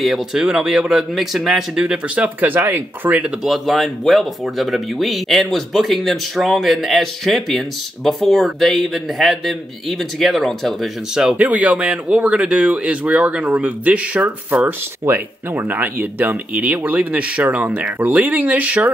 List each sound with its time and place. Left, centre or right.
0.0 s speech: centre; by 3.3 s right
3.4 s speech: centre
11.1 s speech: centre